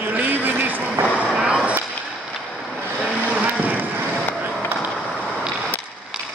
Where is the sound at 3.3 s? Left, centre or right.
Right.